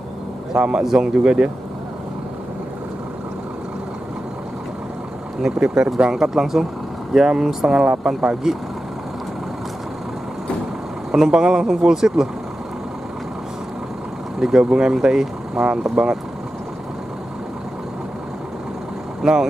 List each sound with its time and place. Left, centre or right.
0.5 s a man's voice: centre
5.4 s speech: centre
11.1 s speech: centre
14.4 s speech: centre
19.2 s speech: centre